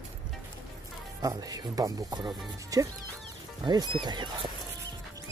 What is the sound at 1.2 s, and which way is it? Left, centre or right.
Speech, centre.